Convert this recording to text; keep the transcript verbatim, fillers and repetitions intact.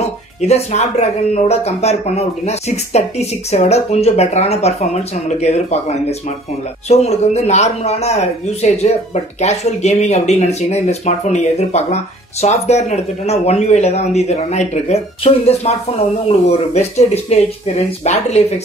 இதை snap டிராகனோட compare பண்ணோம் அப்படின்னா சிக்ஸ் தேர்ட்டி சிக்ஸை விட கொஞ்சம் பெட்டரான பர்ஃபார்மன்ஸ் நம்மளுக்கு எதிர்பார்க்கலாம் இந்த ஸ்மார்ட் ஃபோனில். ஸோ உங்களுக்கு வந்து நார்மலான usage but casual gaming அப்படின்னு நினச்சிங்கன்னா இந்த ஸ்மார்ட் ஃபோன் நீங்கள் எதிர்பார்க்கலாம். சாஃப்ட்வேர்னு எடுத்துட்டோம்னா ஒன் யூஐல தான் வந்து இது ரன் ஆயிட்டு இருக்கு. ஸோ இந்த ஸ்மார்ட் ஃபோனில் வந்து உங்களுக்கு ஒரு best display experience, battery life.